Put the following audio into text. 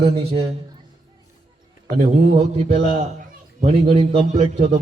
છે અને હું સૌથી પહેલા ભણી ગણીને કમ્પ્લીટ થયો તો.